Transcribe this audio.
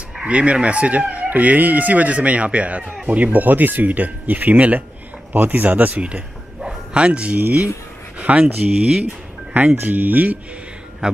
ये मेरा मैसेज है, तो यही इसी वजह से मैं यहाँ पे आया था। और ये बहुत ही स्वीट है, ये फीमेल है, बहुत ही ज़्यादा स्वीट है। हाँ जी, हाँ जी, हाँ जी। अब।